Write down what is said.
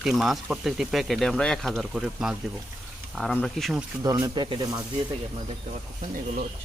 মাছ প্রত্যেকটি প্যাকেটে আমরা 1000 করে মাছ দিব। আর আমরা কি সমস্ত ধরনের প্যাকেটে মাছ দিয়ে থাকি আপনারা দেখতে পাচ্ছেন, এগুলো হচ্ছে।